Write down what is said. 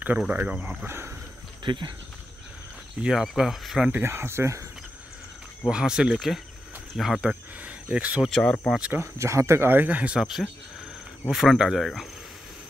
का रोड आएगा वहाँ पर, ठीक है। ये आपका फ्रंट यहाँ से वहाँ से लेके यहाँ तक 104-5 का जहाँ तक आएगा हिसाब से वो फ्रंट आ जाएगा।